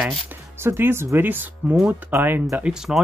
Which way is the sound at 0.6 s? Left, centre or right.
Right.